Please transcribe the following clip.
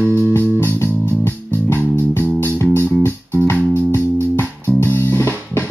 (no speech)